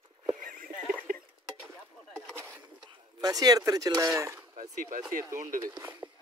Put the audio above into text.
பசி எடுத்துருச்சுல்ல. பசியை தூண்டுது.